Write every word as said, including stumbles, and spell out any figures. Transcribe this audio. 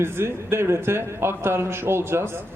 Devlete aktarmış olacağız.